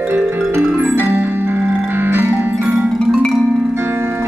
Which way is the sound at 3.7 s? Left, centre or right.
Right.